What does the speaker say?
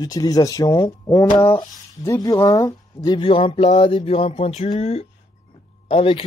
D'utilisation. On a des burins plats, des burins pointus, avec